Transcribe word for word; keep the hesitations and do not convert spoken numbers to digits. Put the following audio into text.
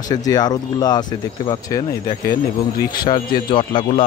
পাশে যে আড়তগুলো আছে দেখতে পাচ্ছেন, এই দেখেন, এবং রিক্সার যে জটলাগুলো।